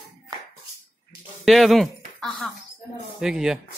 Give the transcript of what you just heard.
ایہہ توں؟ آہا۔ ایہہ کی ہے؟